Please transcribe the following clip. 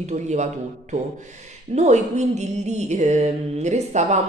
Toglieva tutto. Noi quindi lì restavamo.